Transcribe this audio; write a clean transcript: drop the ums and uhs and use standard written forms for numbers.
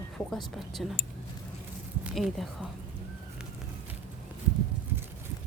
Focus পাচ্ছে না, এই দেখো।